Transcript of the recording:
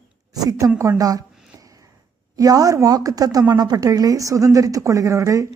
சித்தம் கொண்டார். யார் வாக்குத்தத்தம் பண்ணப்பட்டவைகளை சுதந்தரித்துக் கொள்கிறவர்கள்?